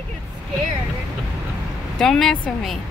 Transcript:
Get scared. Don't mess with me.